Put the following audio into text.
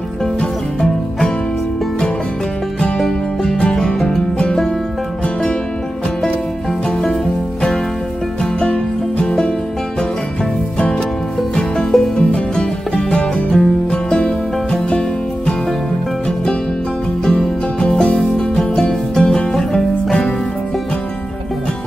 (no speech)